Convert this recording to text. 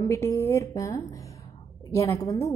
புலம்பிட்டே இருப்பேன். எனக்கு வந்து.